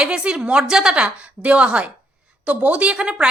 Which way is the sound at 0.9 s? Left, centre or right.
Right.